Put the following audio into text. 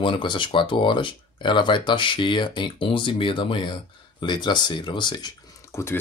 Com essas 4 horas, ela vai estar cheia em 11h30 da manhã. Letra C para vocês. Curtiu?